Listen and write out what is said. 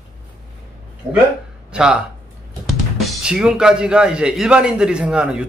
오케이? 자, 지금까지가 이제 일반인들이 생각하는.